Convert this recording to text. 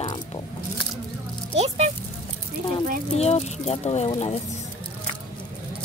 Tampoco. ¿Esta? Peor, ya tuve una de estas.